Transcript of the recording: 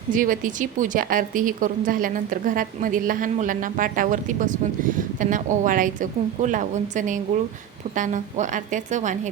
जीवतीची पूजा आरतीही करून झाल्यानंतर घरामधील लहान मुलांना पाटावरती बसवून त्यांना ओवाळायचं, कुंकू लावून चणे, गुळ, फुटाणं व आरत्याचं वाण हे.